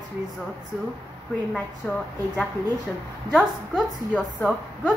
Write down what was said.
Result to premature ejaculation. Just go to yourself, go.